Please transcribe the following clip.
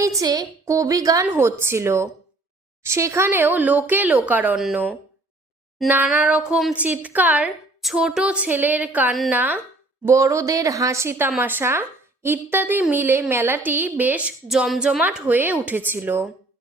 নিচে কবি গান হচ্ছিল, সেখানেও লোকে লোকারণ্য। নানা রকম চিৎকার, ছোট ছেলের কান্না, বড়দের হাসি তামাশা ইত্যাদি মিলে মেলাটি বেশ জমজমাট হয়ে উঠেছিল।